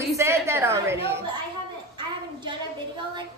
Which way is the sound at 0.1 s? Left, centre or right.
Centre.